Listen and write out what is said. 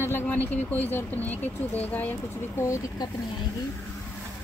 लगवाने की भी कोई ज़रूरत नहीं है कि चुभेगा या कुछ भी, कोई दिक्कत नहीं आएगी।